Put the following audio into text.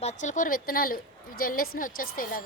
బచ్చల కూర విత్తనాలు ఇవి జల్లేసిన వచ్చేస్తాయి ఇలాగ.